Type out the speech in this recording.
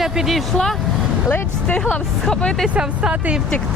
Я підійшла, ледь встигла схопитися, встати і втікти.